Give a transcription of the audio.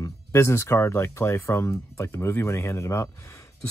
Business card like play from like the movie when he handed them out.